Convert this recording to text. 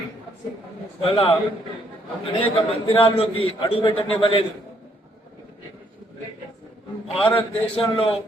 వాళ్ళ అనేక మందిరాల్లోకి అడుగుపెట్టనివ్వలేదు. భారతదేశంలో.